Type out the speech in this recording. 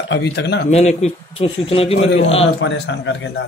अभी तक ना। मैंने कुछ सूचना की, मैंने परेशान करके।